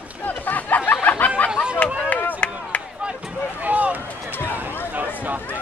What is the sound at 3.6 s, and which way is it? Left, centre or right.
Run, right.